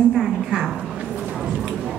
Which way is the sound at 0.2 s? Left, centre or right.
Centre.